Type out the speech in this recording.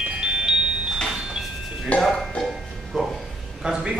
Vielen Dank. Cool. Kannst du Bier?